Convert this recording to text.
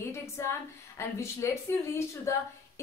NEET exam and which lets you reach to the